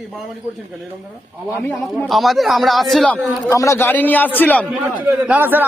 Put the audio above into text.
আমরা আসছিলাম, আমরা গাড়ি নিয়ে আসছিলাম। না না স্যার।